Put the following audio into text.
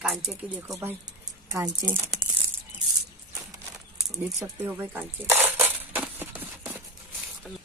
कांचे की देखो भाई, कांचे देख सकते हो भाई, कांचे।